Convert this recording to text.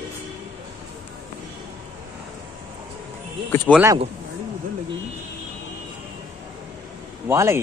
कुछ बोलना है आपको? वहाँ लगी।